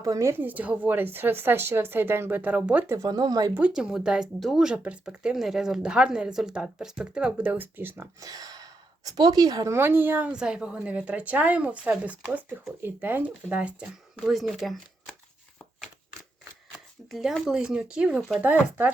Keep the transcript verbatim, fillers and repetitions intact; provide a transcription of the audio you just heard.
Помірність говорить, що все, що ви в цей день будете робити, воно в майбутньому дасть дуже перспективний результат, гарний результат. Перспектива буде успішна. Спокій, гармонія, зайвого не витрачаємо, все без поспіху, і день вдасться. Близнюки. Для близнюків випадає старший.